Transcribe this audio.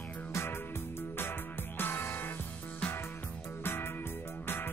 (no speech)